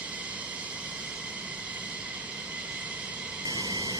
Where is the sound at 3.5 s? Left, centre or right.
Right.